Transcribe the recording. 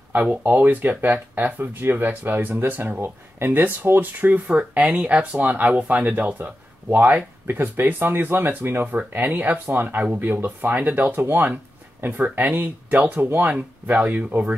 I will always get back f of g of x values in this interval. And this holds true for any epsilon, I will find a delta. Why? Because based on these limits, we know for any epsilon, I will be able to find a delta 1, and for any delta 1 value over